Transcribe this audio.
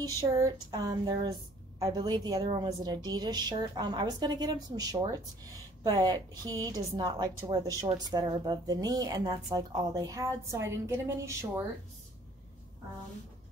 T-shirt. There was, I believe the other one was an Adidas shirt. I was going to get him some shorts, but he does not like to wear the shorts that are above the knee, and that's like all they had, so I didn't get him any shorts.